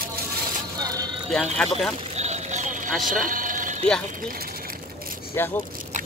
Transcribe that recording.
Yang حبة كم؟ 10. بياخد بي؟ ياخد.